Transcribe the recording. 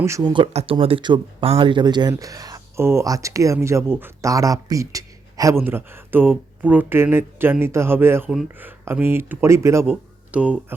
আমি শুভঙ্কর আর তোমরা দেখছো বাঙালি ট্রাভেল চ্যানেল। ও আজকে আমি যাব তারাপীঠ। হ্যাঁ বন্ধুরা, তো পুরো ট্রেনের জার্নিটা হবে এখন, আমি একটু পরেই বেরাবো। তো।